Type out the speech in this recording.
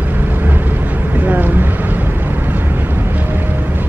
Hello.